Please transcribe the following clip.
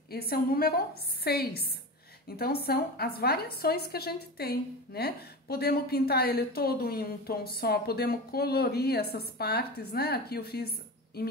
Esse é o número 6. Então, são as variações que a gente tem, né? Podemos pintar ele todo em um tom só, podemos colorir essas partes, né? Aqui eu fiz.